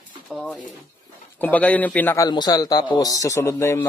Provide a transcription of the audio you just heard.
Oo, eh. Kumbaga yun yung pinakalmusal, tapos susunod na yung